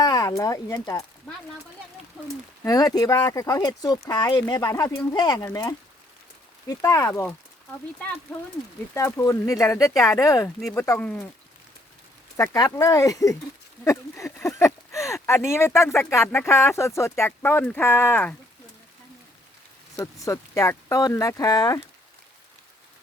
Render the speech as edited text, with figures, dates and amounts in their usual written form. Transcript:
เหรออีหยังจะ บ้านเราก็เรียกลูกพรุน เออที่ว่าเขาเฮ็ดซุปขายแม่บ้านเฮาที่แพงกันไหม วิต้าบ่ เอาวิต้าพรุน วิต้าพุนนี่แหละเด้อจ้าเด้อนี่บ่ต้อง สกัดเลย อันนี้ไม่ต้องสกัดนะคะ สดๆจากต้นค่ะ ลูกพรุนนะคะเนี่ย สดๆจากต้นนะคะ